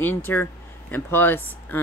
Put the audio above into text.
Enter, and plus,